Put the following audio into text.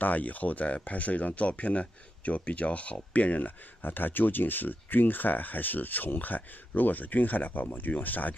大以后再拍摄一张照片呢，就比较好辨认了啊，它究竟是菌害还是虫害？如果是菌害的话，我们就用杀。